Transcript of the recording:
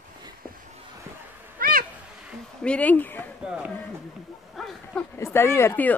Miren, está divertido.